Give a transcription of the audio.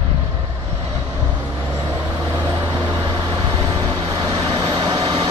(no speech)